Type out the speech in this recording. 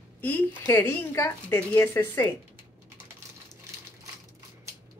Y jeringa de 10 cc.